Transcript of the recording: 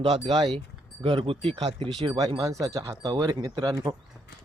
दात गाय, घरगुती खात्रीशीर बाई माणसाच्या हातावर आहे मित्रांनो.